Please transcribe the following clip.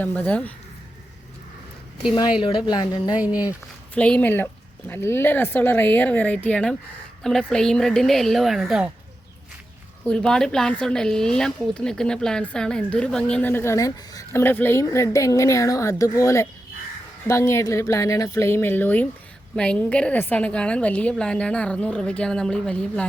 50. തിമായിലൂടെ plant ഉണ്ട്. ഇനി flame yellow, നല്ല രസമുള്ള റെയർ വെറൈറ്റിയാണ്. നമ്മുടെ ഫ്ലെയിം റെഡിന്റെ യെല്ലോ ആണ് കേട്ടോ. ഒരുപാട് പ്ലാന്റ്സ് ഉണ്ട്, എല്ലാം പൂത്ത് നിൽക്കുന്ന പ്ലാന്റ്സ് ആണ്. എന്തൊരു ഭംഗിയെന്നാണ് കാണാൻ. നമ്മുടെ ഫ്ലെയിം റെഡ് എങ്ങനെയാണോ അതുപോലെ ഭംഗിയായിട്ടുള്ളൊരു പ്ലാന്റാണ് ഫ്ലെയിം യെല്ലോയും. ഭയങ്കര രസമാണ് കാണാൻ. വലിയ പ്ലാന്റാണ്. 600 രൂപയ്ക്കാണ് നമ്മൾ ഈ വലിയ പ്ലാന്റ്.